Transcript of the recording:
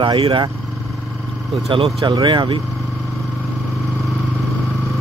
आ ही रहा है। तो चलो चल रहे हैं अभी।